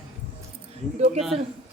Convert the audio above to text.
डोके से।